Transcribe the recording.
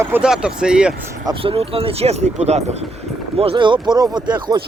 Податок це є абсолютно нечесний податок. Можна його поробити як хочеш.